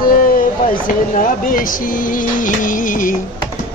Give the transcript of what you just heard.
পাইছে না বেশি।